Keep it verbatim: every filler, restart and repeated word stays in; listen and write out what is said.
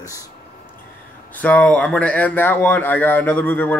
So I'm gonna end that one. I got another movie I'm gonna